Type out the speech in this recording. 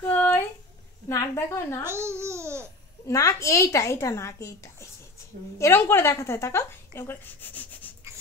কই নাক দেখো, নাক নাক এইটা, এইটা নাক, এইটা এরকম করে দেখাতে হয়, তাকাও এরকম করে।